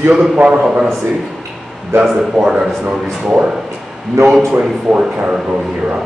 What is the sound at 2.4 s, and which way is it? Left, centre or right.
Speech, centre.